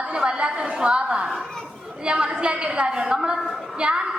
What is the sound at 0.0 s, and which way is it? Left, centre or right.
A woman's voice, centre.